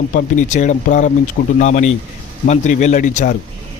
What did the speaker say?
పంపిణీ చేయడం ప్రారంభించుకుంటున్నామని మంత్రి వెల్లడించారు.